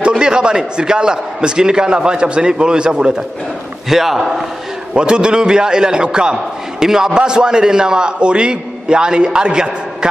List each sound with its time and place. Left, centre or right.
0.0 s a man's voice: centre
3.9 s a man's voice: centre
4.9 s a man's voice: centre